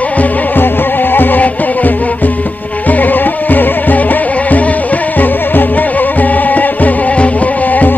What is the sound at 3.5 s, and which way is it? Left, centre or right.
Music, left.